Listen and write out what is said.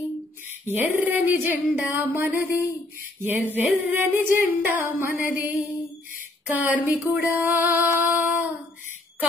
ఎర్రని జెండా మనదే, ఎర్రెర్రని జెండా మనదే, కార్మికుడా.